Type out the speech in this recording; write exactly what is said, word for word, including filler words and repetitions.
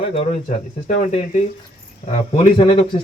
గౌరవించాలి. సిస్టమ్ అంటే ఏంటి? పోలీస్ అనేది ఒక.